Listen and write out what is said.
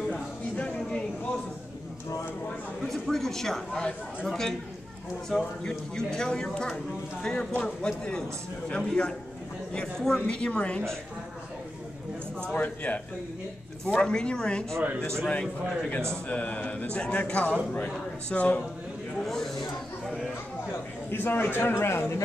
He's not going to get any closer. It's a pretty good shot. Okay? So you tell your partner, tell your opponent what it is. Remember, you got 4 at medium range. 4, yeah. 4 at medium range. This rank against this that column. Right. So he's already turned around.